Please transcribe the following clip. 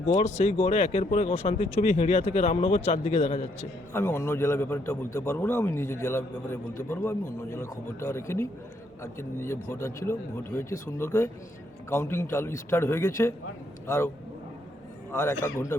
গড়, সেই গড়ে একের পর এক অশান্তির ছবি হেঁড়িয়া থেকে রামনগর চারদিকে দেখা যাচ্ছে। আমি অন্য জেলার ব্যাপারটা বলতে পারবো না, আমি নিজের জেলার ব্যাপারে বলতে পারবো। আমি অন্য জেলার খবরটা রেখে নিই। আজকে নিজে ভোট ছিল, ভোট হয়েছে সুন্দর করে, কাউন্টিং চালু স্টার্ট হয়ে গেছে। আর এক আধ ঘন্টা।